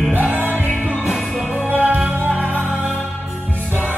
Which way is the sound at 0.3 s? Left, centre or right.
Right.